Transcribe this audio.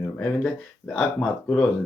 Evinde ve Akhmat Grozny.